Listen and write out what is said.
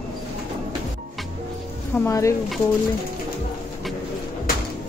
हमारे गोले।